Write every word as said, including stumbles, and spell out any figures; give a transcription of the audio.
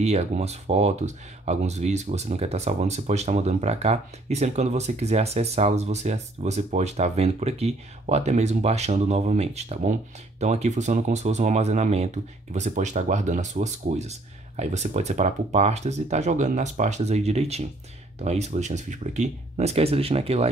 Algumas fotos, alguns vídeos que você não quer estar salvando, você pode estar mandando pra cá e sempre quando você quiser acessá-los, você, você pode estar vendo por aqui ou até mesmo baixando novamente, tá bom? Então aqui funciona como se fosse um armazenamento que você pode estar guardando as suas coisas. Aí você pode separar por pastas e tá jogando nas pastas aí direitinho. Então é isso, vou deixando esse vídeo por aqui. Não esquece de deixar aquele like.